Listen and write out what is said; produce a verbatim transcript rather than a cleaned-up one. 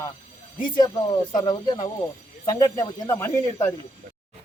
D C F sir ಅವರಿಗೆ ನಾವು ಸಂಘಟನೆ ವತಿಯಿಂದ ಮನವಿ ನೀಡ್ತಾ ಇದೀವಿ.